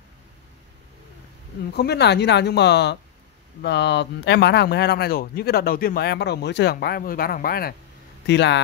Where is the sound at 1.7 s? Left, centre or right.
Left.